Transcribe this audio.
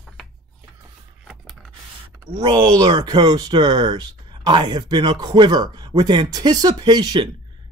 Roller coasters! I have been aquiver with anticipation.